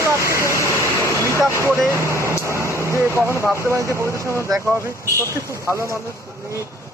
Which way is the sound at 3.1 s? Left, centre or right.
Right.